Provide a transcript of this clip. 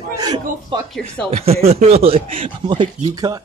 Go fuck yourself, dude. Literally, I'm like, you cut.